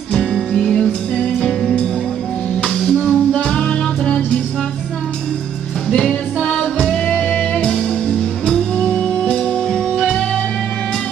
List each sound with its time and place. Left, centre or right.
0.1 s music: centre
2.9 s music: centre
3.4 s music: centre
5.9 s music: centre